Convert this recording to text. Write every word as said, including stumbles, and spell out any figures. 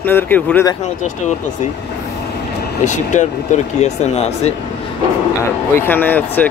আপনাদেরকে ঘুরে দেখানোর চেষ্টা করতেছি এই শিপটার ভিতরে কি আছে না আছে। আর ওইখানে হচ্ছে।